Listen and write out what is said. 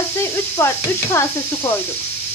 Kaseye 3 kase su koyduk.